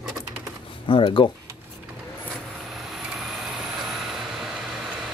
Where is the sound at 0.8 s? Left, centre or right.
Left.